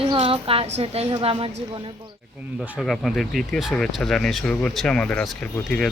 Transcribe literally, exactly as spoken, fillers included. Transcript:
হোক আর সেটাই হবে আমার জীবনের বড়। আলাইকুম দর্শক, আপনাদের প্রীতি ও শুভেচ্ছা জানিয়ে শুরু করছি আমাদের আজকের প্রতিবেদন।